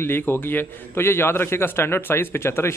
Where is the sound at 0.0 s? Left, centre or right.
Left.